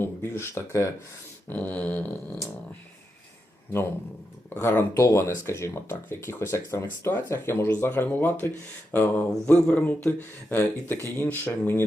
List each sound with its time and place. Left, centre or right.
0.0 s speech: left
1.5 s a sound: centre
3.7 s speech: left